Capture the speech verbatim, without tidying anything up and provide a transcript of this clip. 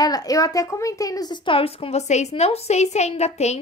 Eu até comentei nos stories com vocês, não sei se ainda tem.